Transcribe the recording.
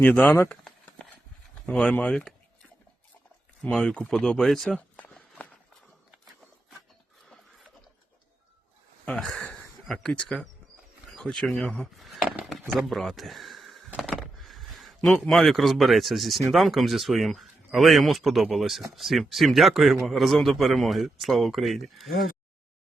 Сніданок. Давай, Мавік. Мавіку подобається. Ах, а кицька хоче в нього забрати. Ну, Мавік розбереться зі сніданком зі своїм, але йому сподобалося. Всім дякуємо. Разом до перемоги. Слава Україні!